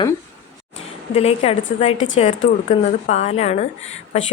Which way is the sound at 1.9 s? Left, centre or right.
Left.